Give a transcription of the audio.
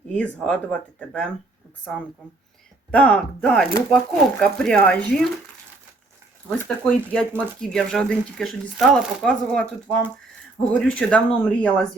І згадувати тебе, Оксанко. Так, далі упаковка пряжі. Ось такої 5 мотків. Я вже один тільки що дістала, показувала тут вам. Говорю, що давно мріяла.